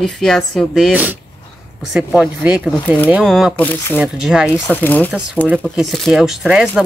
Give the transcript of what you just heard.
Enfiar assim o dedo, você pode ver que não tem nenhum apodrecimento de raiz, só tem muitas folhas, porque isso aqui é o estresse da